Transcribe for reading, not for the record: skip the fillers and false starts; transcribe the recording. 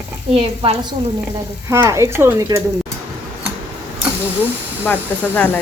हे मला सोलून इकडे दे. हा, एक सोडून इकडे दोन. बघू भात कसा झालाय.